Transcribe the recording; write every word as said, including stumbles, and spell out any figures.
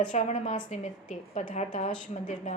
શ્રાવણ માસ નિમિત્તે પધારતા જ મંદિરના.